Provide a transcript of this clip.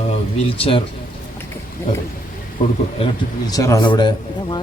Wheel chair കൊടുക്കും. Electric wheel ചെയറാണ് ഇവിടെ.